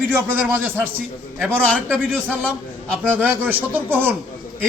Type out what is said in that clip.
Video আপনাদের মাঝে ছাড়ছি, এবারও আরেকটা ভিডিও ছাড়লাম। আপনারা দয়া করে সতর্ক হন। এই।